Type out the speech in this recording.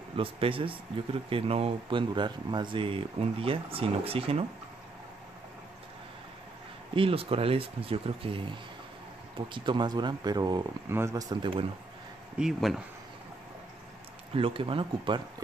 Los peces yo creo que no pueden durar más de un día sin oxígeno. Y los corales, pues yo creo que poquito más duran, pero no es bastante bueno. Y bueno, lo que van a ocupar